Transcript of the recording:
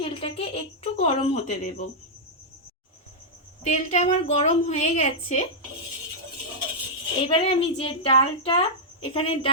তেলটাকে একটু গরম হতে দেব। তেলটা আমার গরম হয়ে গেছে। এবারে আমি যে ডালটা এখানে